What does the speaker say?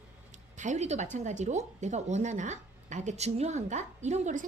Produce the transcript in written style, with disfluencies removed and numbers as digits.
다유리도 마찬가지로 내가 원하나? 나에게 중요한가? 이런 거를.